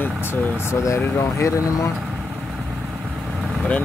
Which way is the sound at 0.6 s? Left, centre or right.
Left.